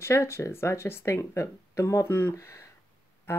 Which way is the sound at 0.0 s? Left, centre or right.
Left.